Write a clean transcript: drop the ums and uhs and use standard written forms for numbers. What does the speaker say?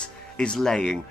is laying.